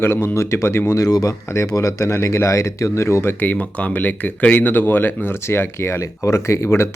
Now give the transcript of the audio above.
313 രൂപ, അതേപോലെ തന്നെ അല്ലെങ്കിൽ 1001 രൂപയ്ക്ക് ഈ മക്കാമിലേക്ക് കഴിയുന്നത് പോലെ നേർച്ചയാക്കിയാൽ അവർക്ക് ഇവിടുത്തെ